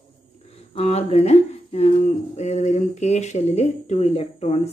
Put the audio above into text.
Argon ഏത് വരും? K ഷെല്ലിൽ 2 ഇലക്ട്രോൺസ്.